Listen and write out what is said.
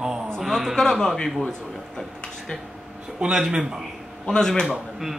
その後からバービーボーイズをやったりとかして。同じメンバー。同じメンバー。